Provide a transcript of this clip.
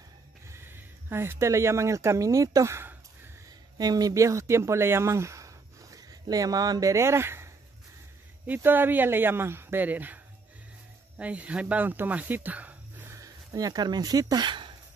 A este le llaman el caminito. En mis viejos tiempos le llamaban verera. Y todavía le llaman verera. Ahí va don Tomasito, doña Carmencita.